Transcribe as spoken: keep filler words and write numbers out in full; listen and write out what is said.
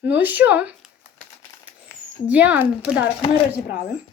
Ну що, Діану подарок ми розібрали.